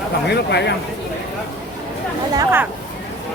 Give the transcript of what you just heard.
ฝั่งนี้เราไปยัง ไปแล้วค่ะ